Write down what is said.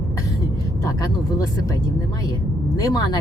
Так, а ну велосипедів немає? Нема.